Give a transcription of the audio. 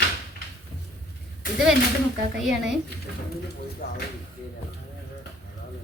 ഇത് വരുന്നത് മുക്കാ കൈയാണ്.